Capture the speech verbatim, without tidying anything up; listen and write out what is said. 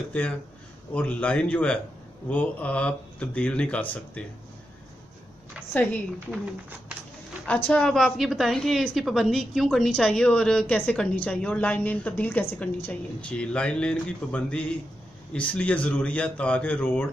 सकते हैं और लाइन जो है वो आप तब्दील नहीं कर सकते। सही। अच्छा, अब आप ये बताएं कि इसकी पाबंदी क्यों करनी चाहिए और कैसे करनी चाहिए और लाइन लेन तब्दील कैसे करनी चाहिए? जी, लाइन लेन की पाबंदी इसलिए ज़रूरी है ताकि रोड।